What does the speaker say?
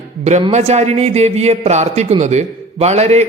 ബ്രഹ്മചാരിണി ദേവിയെ പ്രാർത്ഥിക്കുന്നത് വളരെ